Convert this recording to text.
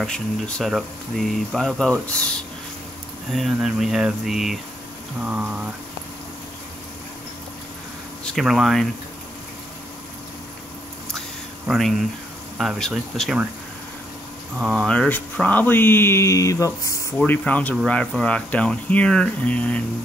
To set up the biopellets, and then we have the skimmer line running, obviously the skimmer. There's probably about 40 pounds of live rock down here and